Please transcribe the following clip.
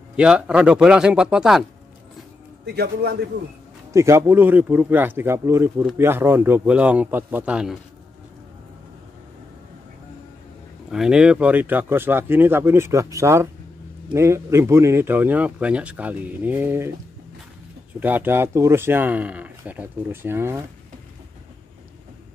Ya, rondo bolong sing pot-potan. 30-an ribu. 30.000 rupiah, 30.000 rupiah rondo bolong pot-potan. Nah, ini Florida Ghost lagi nih, tapi ini sudah besar. Ini rimbun, ini daunnya banyak sekali. Ini sudah ada turusnya, sudah ada turusnya.